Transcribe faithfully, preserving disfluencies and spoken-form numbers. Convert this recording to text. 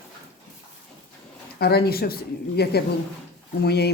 А раніше вс- яке було у моєї